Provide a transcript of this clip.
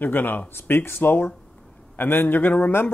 You're going to speak slower, and then you're going to remember.